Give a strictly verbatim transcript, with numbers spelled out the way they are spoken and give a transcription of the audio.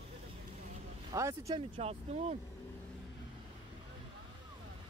Այսի չեն իջացնում։